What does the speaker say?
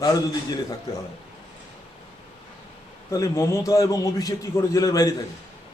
তারও যদি জেলে থাকতে হয়, তাহলে মমতা এবং অভিষেক কি করে জেলের বাইরে থাকে?